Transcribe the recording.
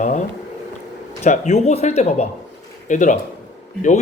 자, 요거 셀 때 봐봐. 얘들아. 여기.